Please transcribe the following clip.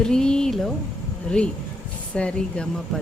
రీలో రి సరిగమప.